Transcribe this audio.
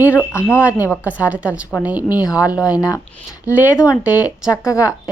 మీరు అమ్మవారిని ఒక్కసారి తలుచుకొని మీ హాల్లో అయినా, లేదు అంటే చక్కగా.